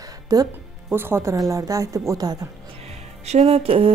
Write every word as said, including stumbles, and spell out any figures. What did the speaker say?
Deb o'z xotiralarida aytib o'tadi. Shenet.